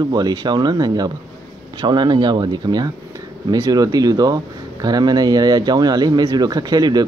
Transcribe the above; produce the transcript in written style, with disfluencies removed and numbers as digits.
ပေါ်လေးရှောင်းလန်းနိုင်ကြပါသည်ခင်ဗျာ။မိတ်ဆွေတို့တိလူတော့ဂရမနဲ့ရရအကြောင်းအရာလေးမိတ်ဆွေတို့ခက်ခဲလူတွေ။